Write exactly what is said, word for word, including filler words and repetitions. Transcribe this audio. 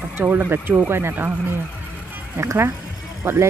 ចូលឡើងតែជោគហើយអ្នកទាំងអស់គ្នាអ្នកខ្លះគាត់លែង។